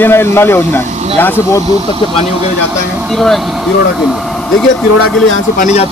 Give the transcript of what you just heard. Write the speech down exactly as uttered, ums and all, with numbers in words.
ये नल नल योजना है, यहाँ से बहुत दूर तक के पानी वगैरह जाता है तिरोड़ा की। तिरोड़ा के लिए। देखिए, तिरोड़ा के लिए यहाँ से पानी जाता।